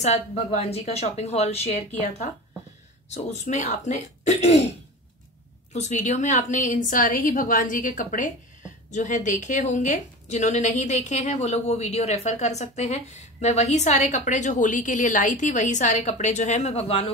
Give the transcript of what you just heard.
साथ भगवान जी का shopping hall share किया था। सो उसमें आपने उस वीडियो में आपने इन सारे ही भगवान जी के कपड़े जो हैं देखे होंगे। जिन्होंने नहीं देखे हैं वो लोग वो वीडियो रेफर कर सकते हैं। मैं वही सारे कपड़े जो होली के लिए लाई थी वही सारे कपड़े जो हैं मैं भगवानों।